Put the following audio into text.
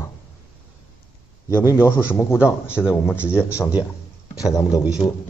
也没描述什么故障。现在我们直接上电，看咱们的维修。